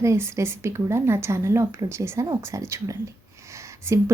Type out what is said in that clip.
Rice recipe కూడా నా ఛానల్లో అప్లోడ్ చేశాను, ఒకసారి చూడండి. సింపుల్.